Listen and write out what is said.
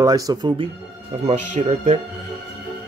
Sofubi. That's my shit right there.